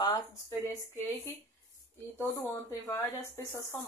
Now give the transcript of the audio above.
Parte de Experience Cake e todo ano tem várias pessoas famosas.